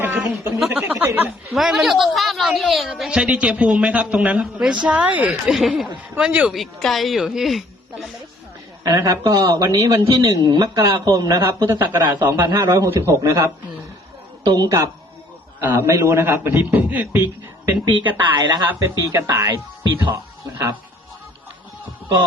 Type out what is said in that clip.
ตรงนี้ใกล้ๆนี่แหละ ไม่มัน อยู่ตรงข้ามเรานี่เองอะ ใช่ดีเจภูมิไหมครับ ตรงนั้น ไม่ใช่ มันอยู่อีกไกลอยู่พี่ นะครับ ก็วันนี้วันที่1มกราคมนะครับ พุทธศักราช 2566 นะครับ ตรงกับไม่รู้นะครับ วันนี้ปีเป็นปีกระต่ายนะครับ เป็นปีกระต่ายปีเถาะนะครับ ก็